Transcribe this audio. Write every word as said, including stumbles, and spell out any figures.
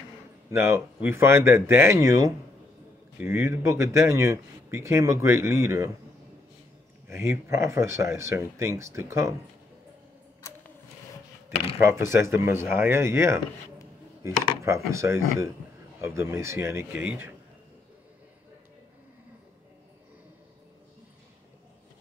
Now, we find that Daniel, if you read the book of Daniel, became a great leader, and he prophesied certain things to come. Did he prophesy the Messiah? Yeah. He prophesied the, of the Messianic age.